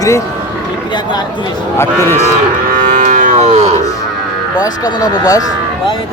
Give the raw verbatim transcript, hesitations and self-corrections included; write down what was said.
বিক্রি? বিক্রি এখন আটত্রিশ। আটত্রিশ। বয়স কেমন হবে বয়স? ভাই।